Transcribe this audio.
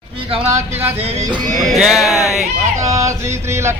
Shri Kamalatmika Devi Jai. Mata Shri Shri.